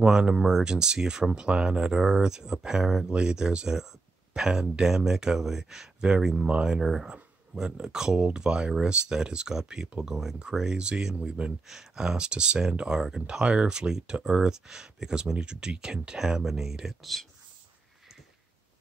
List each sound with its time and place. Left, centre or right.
0.0 s speech: centre